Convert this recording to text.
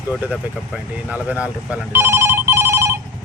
Go to the pickup point. ఈ 44 రూపాయలు అండి.